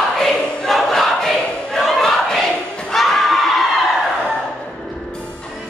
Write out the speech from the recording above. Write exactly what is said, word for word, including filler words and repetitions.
No coffee! No coffee! Ah!